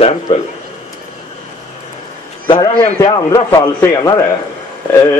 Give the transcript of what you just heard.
Exempel. Det här har hänt i andra fall senare.